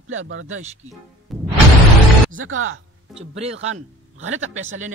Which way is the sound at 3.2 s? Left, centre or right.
Right.